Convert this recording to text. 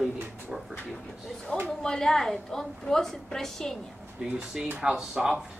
Pleading for forgiveness. То есть он умоляет, он просит прощения. Do you see how soft